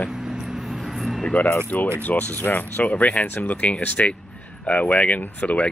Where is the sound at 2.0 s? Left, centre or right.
Left.